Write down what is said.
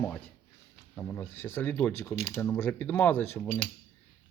Там воно ще солідольчиком їх, може, підмазати, щоб вони.